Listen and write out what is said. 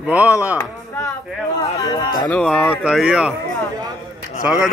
Bola! Tá no alto aí, ó. Só aguardar.